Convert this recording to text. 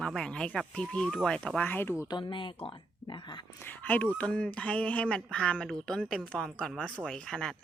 มาแบ่งให้กับพี่ๆด้วย แต่ว่าให้ดูต้นแม่ก่อนนะคะ ให้ดูต้นให้มันพามาดูต้นเต็มฟอร์มก่อนว่าสวยขนาด